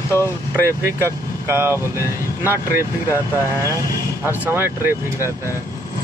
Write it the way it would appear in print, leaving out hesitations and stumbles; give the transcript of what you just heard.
तो ट्रैफिक का क्या बोले, इतना ट्रैफिक रहता है, हर समय ट्रैफिक रहता है।